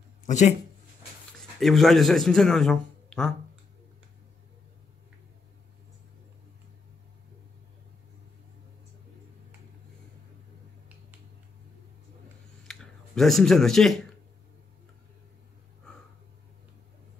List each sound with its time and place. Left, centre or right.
0.3 s speech: left
1.4 s a man's voice: centre
12.6 s a sound: centre